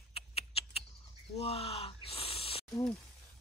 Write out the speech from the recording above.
Wow.